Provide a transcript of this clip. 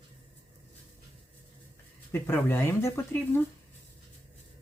Підправляємо, де потрібно.